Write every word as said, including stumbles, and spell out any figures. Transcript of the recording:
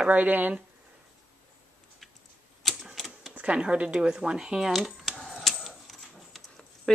Right in. It's kind of hard to do with one hand. But